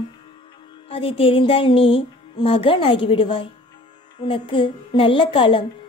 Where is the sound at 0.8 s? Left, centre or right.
Left.